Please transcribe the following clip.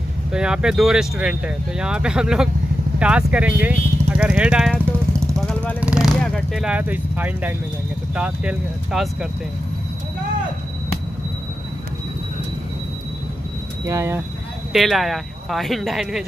तो यहाँ पे दो रेस्टोरेंट है, तो यहाँ पे हम लोग टास्क करेंगे। अगर हेड आया तो बगल वाले में जाएंगे, अगर टेल आया तो इस फाइन डाइन में जाएंगे। तो टेल टास्क करते हैं। यहाँ टेल आया है, फाइन डाइन में।